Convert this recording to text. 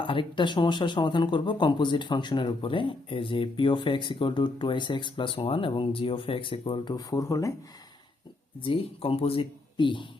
আরেকটা সমস্যার সমাধান করব কম্পোজিট ফাংশনের উপরে। এই যে p of x equal to twice x plus one এবং g of x equal to four হলে জি কম্পোজিট পি।